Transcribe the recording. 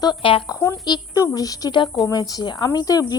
তো এখন একটু বৃষ্টিটা কমেছে। আমি তো এই